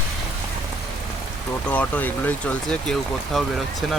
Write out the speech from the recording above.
টোটো auto এগুলোই চলছে, কেউ কোথাও বেরোচ্ছে না।